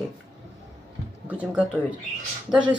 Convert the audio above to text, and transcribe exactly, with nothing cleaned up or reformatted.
Будем готовить. Даже из